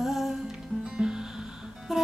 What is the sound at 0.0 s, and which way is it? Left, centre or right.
Music, centre.